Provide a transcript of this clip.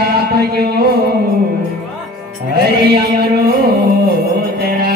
આપજો હરિ અમૃત.